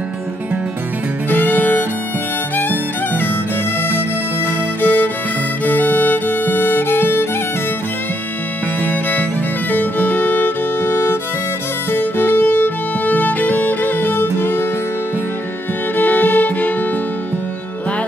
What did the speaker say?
Well, I